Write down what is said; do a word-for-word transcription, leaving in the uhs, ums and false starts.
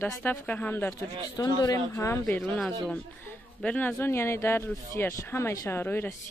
Доставка ҳам дар Тоҷикистон дорем, ҳам берун аз он. Берун аз он, яъне дар Русия, ҳамаи шаҳрҳои Россия.